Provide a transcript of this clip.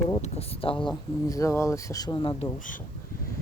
Коротка стала, мені здавалося, що вона довша.